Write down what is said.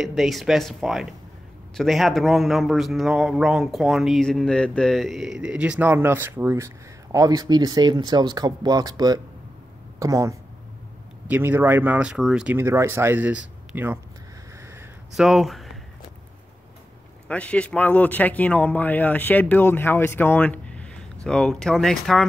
they specified. So they had the wrong numbers and the wrong quantities and the just not enough screws. Obviously to save themselves a couple bucks, but come on. Give me the right amount of screws, give me the right sizes, you know. So that's just my little check-in on my shed build and how it's going. So till next time.